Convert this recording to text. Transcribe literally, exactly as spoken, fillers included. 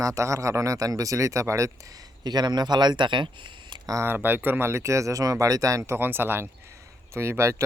না থাকার কারণে তাই বেশি লইতা বাড়িত এখানে এমনি ফালাইল থাকে। আর বাইকের মালিকে যে সময় বাড়িতে আইন তখন চালাইন। তো এই বাইকটা।